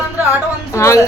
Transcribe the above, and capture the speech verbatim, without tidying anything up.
Auto ಒಂದ್.